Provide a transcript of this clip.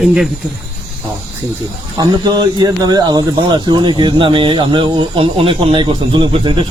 ইন্ডিয়ার ভিতরে। আমরা তো ইয়ের নামে আমাদের বাংলাদেশের অনেকের নামে আমরা অনেক অন্যায় করছেন, জুলুম করছেন, এটা।